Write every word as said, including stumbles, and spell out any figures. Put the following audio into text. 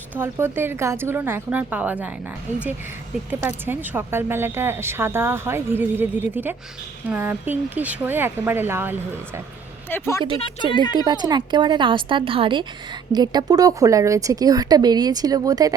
স্থলপদ্মের গাছগুলো না এখন আর পাওয়া যায় না। এই যে দেখতে পাচ্ছেন সকালবেলাটা সাদা হয়, ধীরে ধীরে ধীরে ধীরে পিঙ্কিশ হয়ে একেবারে লাল হয়ে যায়। দেখতেই পাচ্ছেন একেবারে রাস্তার ধারে গেটটা পুরো খোলা রয়েছে, কেউ একটা বেরিয়েছিল বোধহয়।